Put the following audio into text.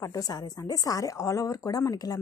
పట్టు శారీస్ అండి. Sari all over కూడా మనకి ఇలా.